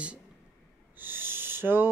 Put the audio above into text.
So.